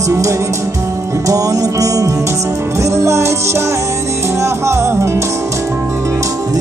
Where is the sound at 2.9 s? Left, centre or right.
Right.